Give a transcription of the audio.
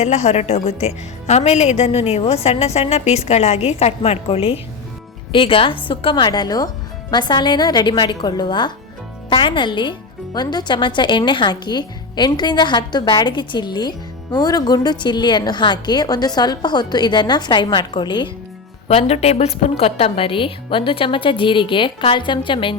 ಎಲ್ಲ ಹೊರಟೋಗುತ್ತೆ. ಆಮೇಲೆ ಇದನ್ನು ನೀವು ಸಣ್ಣ ಸಣ್ಣ ಪೀಸ್ಗಳಾಗಿ ಕಟ್ ಮಾಡ್ಕೊಳ್ಳಿ. ಈಗ ಸುಕ್ಕ ಮಾಡಲು ಮಸಾಲೆನ ರೆಡಿ ಮಾಡಿಕೊಳ್ಳುವ. ಪ್ಯಾನಲ್ಲಿ 1 ಚಮಚ ಎಣ್ಣೆ ಹಾಕಿ 8ರಿಂದ 10 ಬ್ಯಾಡಗಿ ಚಿಲ್ಲಿ, 3 ಗುಂಡು ಚಿಲ್ಲಿಯನ್ನು ಹಾಕಿ ಒಂದು ಸ್ವಲ್ಪ ಹೊತ್ತು ಇದನ್ನು ಫ್ರೈ ಮಾಡ್ಕೊಳ್ಳಿ. 1 ಟೇಬಲ್ ಸ್ಪೂನ್ ಕೊತ್ತಂಬರಿ, 1 ಚಮಚ ಜೀರಿಗೆ, 1/4 ಚಮಚ.